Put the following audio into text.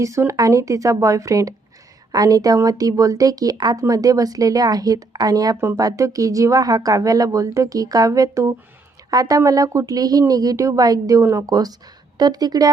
सून आणि तिचा बॉयफ्रेंड. आणि तेव्हा ती बोलते की आतमध्ये बसलेले आहेत. आणि आपण पाहतो की जीवा हा काव्याला बोलतो की काव्य, तू आता मला कुठलीही निगेटिव्ह बाईक देऊ नकोस. तर तिकडे.